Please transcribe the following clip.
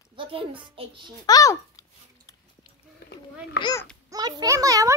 Look at him itchy. Oh! My family, I want.